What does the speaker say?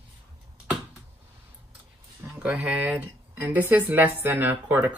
Go ahead, and this is less than a quarter